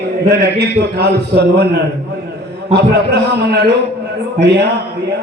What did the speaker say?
దాన్ని అగ్నితో కాలుస్తాను అన్నాడు. అప్పుడు అబ్రహాం అన్నాడు, అయ్యా,